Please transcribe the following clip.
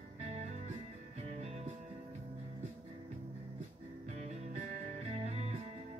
(no speech)